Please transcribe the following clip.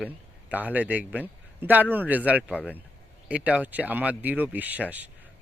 তাহলে দেখবেন দারুণ রেজাল্ট পাবেন। এটা হচ্ছে আমার দৃঢ় বিশ্বাস।